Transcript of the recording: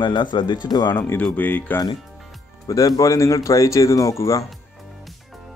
എല്ലാം ശ്രദ്ധിച്ചിട്ട് വേണം ഇത് ഉപയോഗിക്കാൻ. ഇതേപോലെ നിങ്ങൾ ട്രൈ ചെയ്ത് നോക്കുക.